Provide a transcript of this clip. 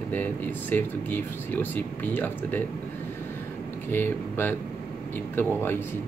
And then it's safe to give COCP after that. Okay, but in terms of IUCD,